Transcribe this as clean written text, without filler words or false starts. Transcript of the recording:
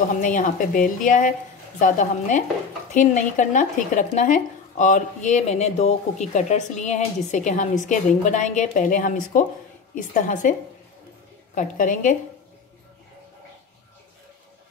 तो हमने यहाँ पे बेल लिया है, ज़्यादा हमने थिन नहीं करना, थिक रखना है। और ये मैंने 2 कुकी कटर्स लिए हैं जिससे कि हम इसके रिंग बनाएंगे। पहले हम इसको इस तरह से कट करेंगे।